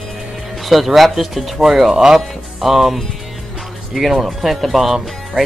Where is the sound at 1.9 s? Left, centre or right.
Centre.